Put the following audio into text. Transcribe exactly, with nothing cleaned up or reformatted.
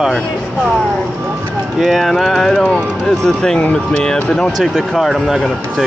Card. Yeah, and I, I don't, it's the thing with me. If I don't take the card, I'm not gonna take